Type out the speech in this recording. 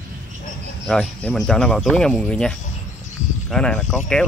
Rồi để mình cho nó vào túi nha mọi người nha. Cái này là có kéo.